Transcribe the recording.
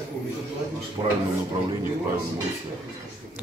В правильном направлении, в правильном русле.